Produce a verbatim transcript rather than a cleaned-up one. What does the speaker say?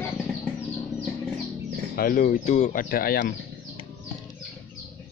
Halo, itu ada ayam.